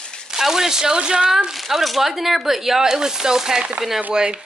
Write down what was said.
I would have showed y'all. I would have vlogged in there, but y'all, it was so packed up in that boy.